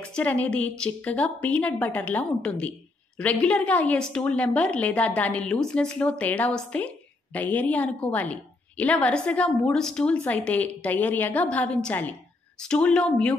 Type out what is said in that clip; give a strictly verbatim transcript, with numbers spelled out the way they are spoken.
Texture అనేది చిక్కగా peanut బటర్లా ఉంటుంది. రెగ్యులర్గా అయ్యే స్టూల్ నెంబర్ లేదా దాని లూజ్నెస్లో తేడా వస్తే డయేరియా అనుకోవాలి. ఇలా వరుసగా మూడు స్టూల్స్ అయితే డయేరియాగా భావించాలి. స్టూల్లో మ్యూ.